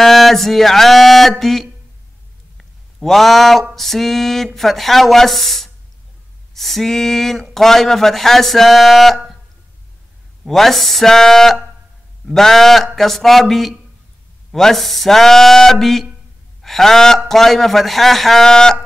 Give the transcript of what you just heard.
والنازعات. واو سين فتحة وس، سين قائمة فتحة سا، والسا، باء كسرة بي، والسابي، حاء قائمة فتحة حا.